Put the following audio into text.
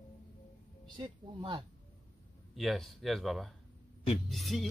You said Umar? Yes, Baba. The CEO.